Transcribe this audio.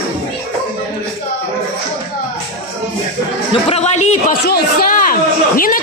Ну провали, пошел сам! Не на.